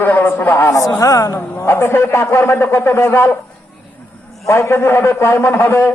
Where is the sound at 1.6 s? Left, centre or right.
Left.